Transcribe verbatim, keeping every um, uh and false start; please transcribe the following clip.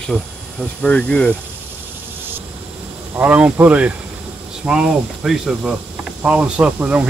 So that's very good. All right, I'm gonna put a small piece of uh, pollen supplement on.